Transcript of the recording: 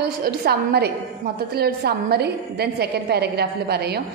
ഒരു സമ്മറി, മൊത്തത്തിലൊരു summary then second പാരഗ്രാഫിൽ പറയും.